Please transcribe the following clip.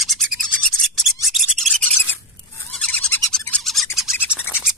(no speech)